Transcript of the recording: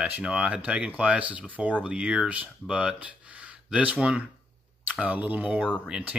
You know, I had taken classes before over the years, but this one, a little more intense.